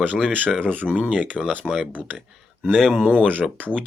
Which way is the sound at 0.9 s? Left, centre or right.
Right.